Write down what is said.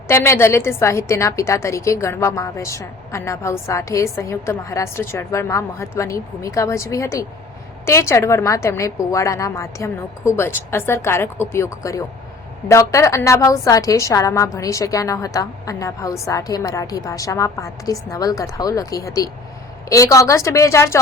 તેમને દલિત સાહિત્યના પિતા તરીકે ગણવામાં આવે છે. અન્નાભાઉ સાઠેએ સંયુક્ત મહારાષ્ટ્ર ચળવળમાં મહત્વની ભૂમિકા ભજવી હતી. તે ચળવળમાં તેમણે પોવાડાના માધ્યમનો ખૂબ જ અસરકારક ઉપયોગ કર્યો. ડોક્ટર અન્નાભાઉ સાઠે શાળામાં ભણી શક્યા ન હતા. અન્નાભાઉ સાઠે મરાઠી ભાષામાં 35 નવલકથાઓ લખી હતી. 1 ઓગસ્ટ 2000.